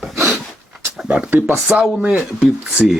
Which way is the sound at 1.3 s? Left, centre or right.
Right.